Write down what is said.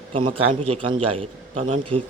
กรรมการผู้จัดการใหญ่ ตอนนั้นคือ